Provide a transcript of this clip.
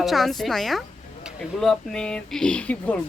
Chance নাই। হ্যাঁ? এগুলো আপনি কি বলবো।